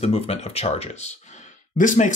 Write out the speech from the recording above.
The movement of charges. This makes